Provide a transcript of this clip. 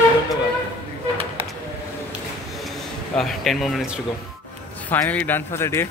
10 more minutes to go. Finally done for the day.